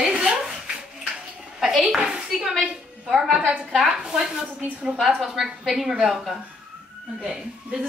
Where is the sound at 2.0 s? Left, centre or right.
Centre.